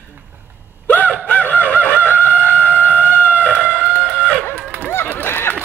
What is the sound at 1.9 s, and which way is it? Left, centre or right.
Chicken, left.